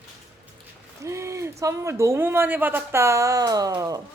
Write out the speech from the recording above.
선물 너무 많이 받았다.